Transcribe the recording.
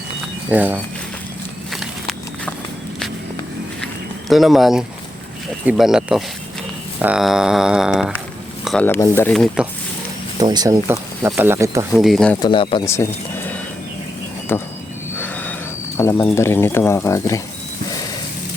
Ayan o. Ito naman, iba na to. Kalamanda rin ito. Itong isang to, napalaki to. Hindi na ito napansin. Ito. Kalamanda rin ito, mga kaagri.